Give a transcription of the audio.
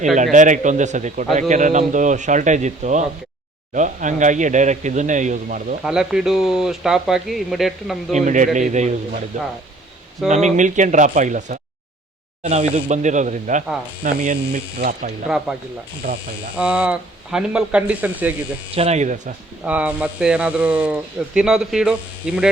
ಇಲ್ಲ, ಡೈರೆಕ್ಟ್ ಒಂದೇ ಸತಿ ಕೊಟ್ಟು, ಯಾಕೆಂದ್ರೆ ನಮ್ದು ಶಾರ್ಟೇಜ್ ಇತ್ತು. ಹಂಗಾಗಿ ಡೈರೆಕ್ಟ್ ಇದನ್ನೇ ಯೂಸ್ ಮಾಡುದು. ಹಳೆ ಫೀಡು ಸ್ಟಾಪ್ ಆಗಿ ಇಮಿಡಿಯೇಟ್ ನಮ್ಮದು. ಇಮಿಡಿಯೇಟ್ಲಿ ಇದೇ ಯೂಸ್ ಮಾಡಿದ್ದು. ನಮಗೆ ಮಿಲ್ಕ್ ಏನು ಡ್ರಾಪ್ ಆಗಿಲ್ಲ ಸರ್. ನಾವು ಇದಕ್ಕೆ ಬಂದಿರೋದ್ರಿಂದ ನಮಗೇನು ಮಿಲ್ಕ್ ಡ್ರಾಪ್ ಆಗಿಲ್ಲ. ಡ್ರಾಪ್ ಆಗಿಲ್ಲ. ಡ್ರಾಪ್ ಆಗಿಲ್ಲ. ಅನಿಮಲ್ ಕಂಡೀಷನ್ಸ್ ಹೇಗಿದೆ? ಚೆನ್ನಾಗಿದೆ ಸರ್. ಮತ್ತೆ ಏನಾದರೂ ತಿನ್ನೋದು ಫೀಡು ಇಮಿಡಿಯೇಟ್.